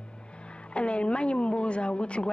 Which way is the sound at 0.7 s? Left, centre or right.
Left.